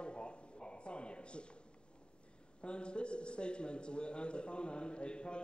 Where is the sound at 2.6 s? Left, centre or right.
Left.